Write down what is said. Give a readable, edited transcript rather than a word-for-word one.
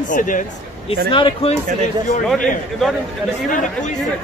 It's not a coincidence you're here. It's not a coincidence.